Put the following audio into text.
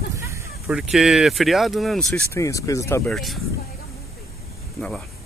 Porque é feriado, né? Não sei se tem as coisas tá abertas. Olha lá.